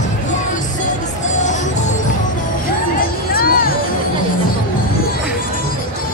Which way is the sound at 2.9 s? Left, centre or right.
Left.